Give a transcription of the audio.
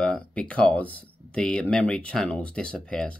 because the memory channels disappear.